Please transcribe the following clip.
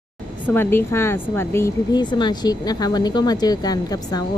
สวัสดีค่ะ สวัสดีพี่ๆสมาชิกนะคะ วันนี้ก็มาเจอกันกับสาวโอ